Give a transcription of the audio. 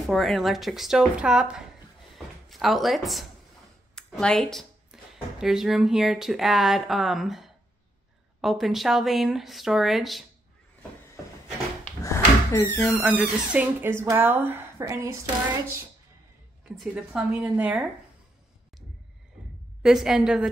For an electric stovetop, outlets, light. There's room here to add open shelving, storage. There's room under the sink as well for any storage. You can see the plumbing in there. This end of the